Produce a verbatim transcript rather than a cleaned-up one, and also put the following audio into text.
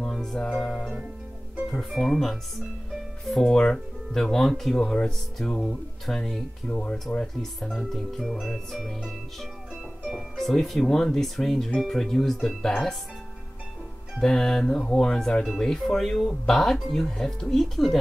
Uh, performance for the one kilohertz to twenty kilohertz or at least seventeen kilohertz range. So if you want this range reproduced the best, then horns are the way for you, but you have to E Q them.